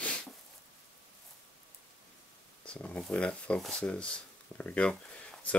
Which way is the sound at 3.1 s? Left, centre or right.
Centre.